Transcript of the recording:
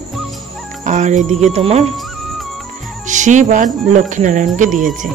আর এদিকে তোমার শিব আর লক্ষ্মীনারায়ণকে দিয়েছে।